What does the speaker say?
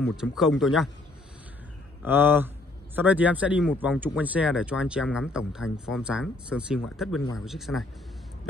1.0 thôi nhá. Sau đây thì em sẽ đi một vòng chung quanh xe để cho anh chị em ngắm tổng thành form dáng, sơn xi ngoại thất bên ngoài của chiếc xe này.